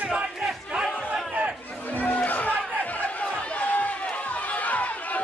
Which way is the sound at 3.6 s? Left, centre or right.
Left.